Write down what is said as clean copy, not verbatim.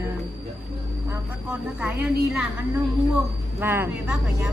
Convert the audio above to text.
Các con các cái đi làm ăn nó mua. Vâng. Về bác ở nhà.